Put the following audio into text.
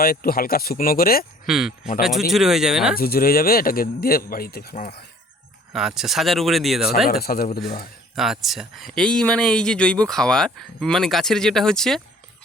একটু হালকা শুকনো করে মোটামুটি ঝুরঝুরে হয়ে যাবে না? হ্যাঁ, ঝুরঝুরে হয়ে যাবে, এটাকে দিয়ে বাড়িতে ফেলানো হয়। আচ্ছা, সাজার উপরে দিয়ে দাও, তাই তো? সাজার উপরে দেওয়া হয়। আচ্ছা, এই মানে এই যে জৈব খাবার, মানে গাছের যেটা হচ্ছে।